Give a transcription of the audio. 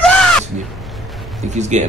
I think he's getting.